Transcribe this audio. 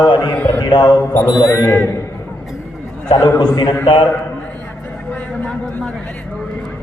आणि प्रतिडाव चालू झालेले आहे. चालू कुस्तीनंतर.